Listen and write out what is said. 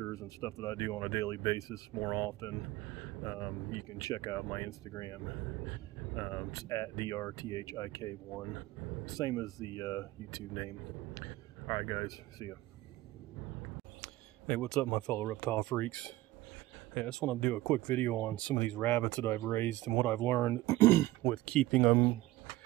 And stuff that I do on a daily basis more often, you can check out my Instagram. It's at DRTHIK1, same as the YouTube name. Alright guys, see ya. Hey, what's up my fellow reptile freaks? Hey, I just want to do a quick video on some of these rabbits that I've raised and what I've learned with keeping them.